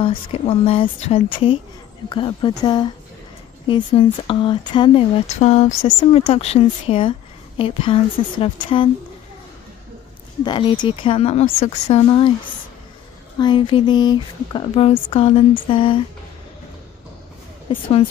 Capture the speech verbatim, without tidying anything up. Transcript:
Basket one there is twenty. We've got a Buddha. These ones are ten, they were twelve, so some reductions here, eight pounds instead of ten. The L E D curtain, that must look so nice. Ivy leaf, we've got a rose garland there. This one's